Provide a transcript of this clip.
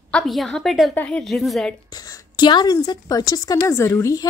अब यहाँ पे डलता है रिंजेट। क्या रिंजेट परचेस करना ज़रूरी है?